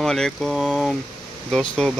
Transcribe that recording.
वालेकुम दोस्तों।